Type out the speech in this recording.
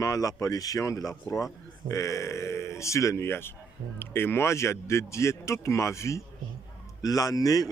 L'apparition de la croix sur le nuage. Et moi, j'ai dédié toute ma vie, l'année.